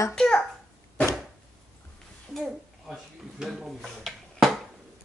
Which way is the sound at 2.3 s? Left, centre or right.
Centre.